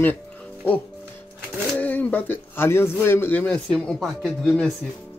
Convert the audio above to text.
Men, oh, hey, m pa te, Alliance voye remèsye m, on pakèt remèsye.